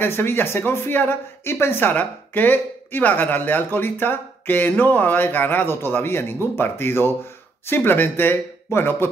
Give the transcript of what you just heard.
Que el Sevilla se confiara y pensara que iba a ganarle al colista, que no ha ganado todavía ningún partido, simplemente, bueno, pues.